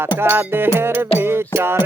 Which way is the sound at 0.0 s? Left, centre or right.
Right.